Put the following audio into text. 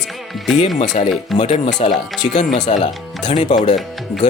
DM मसाले, mutton मसाला, chicken मसाला, धणे powder.